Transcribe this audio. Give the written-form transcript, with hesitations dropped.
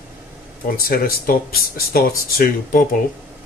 Until it starts to bubble.